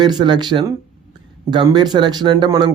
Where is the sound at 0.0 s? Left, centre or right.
Centre.